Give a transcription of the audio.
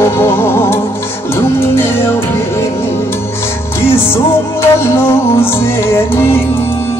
Boi, lungneo hih in, kisung le lou zen ing.